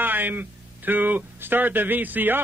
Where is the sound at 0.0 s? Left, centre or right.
Right.